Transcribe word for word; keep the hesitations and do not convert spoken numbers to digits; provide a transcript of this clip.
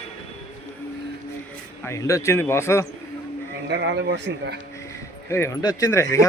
ఆ ఎండ వచ్చింది బాసు. ఎండ రాలే బాస్ ఇంకా. ఏ ఎండ వచ్చిందిరా. ఇది.